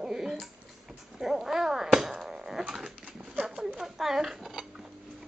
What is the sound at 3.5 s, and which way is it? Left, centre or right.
Dishes, centre.